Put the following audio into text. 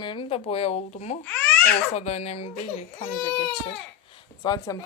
Da boya oldu mu? Olsa da önemli değil. Yıkanınca geçer. Zaten.